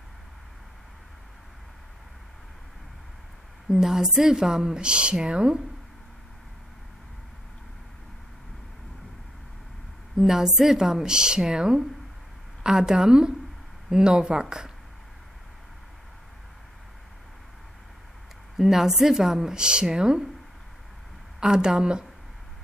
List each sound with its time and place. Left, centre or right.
3.6 s speech: centre
10.1 s speech: centre
18.6 s speech: centre
21.4 s speech: centre